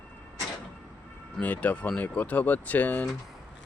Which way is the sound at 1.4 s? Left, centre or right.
Centre.